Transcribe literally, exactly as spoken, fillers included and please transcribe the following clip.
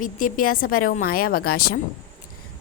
വിദ്യാഭ്യാസപരവുമായ അവകാശം.